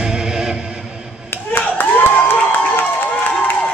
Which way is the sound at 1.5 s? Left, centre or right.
Left.